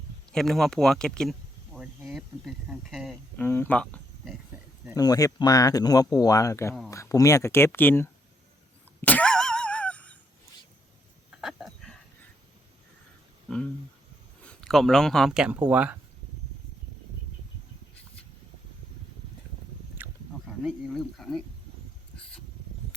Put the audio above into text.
เห็บในหัวผัวเก็บกิน โอ้ย เห็บมันเป็นคางแค บ่ แตกแสะแสะ นึกว่าเห็บหมาขึ้นหัวผัว แล้วก็ผู้เมียก็เก็บกิน ก้มลงหอมแก้มผัว เอาข้างนี้ อย่าลืมข้างนี้